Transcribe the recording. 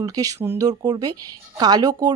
চুলকে সুন্দর করবে, কালো করবে।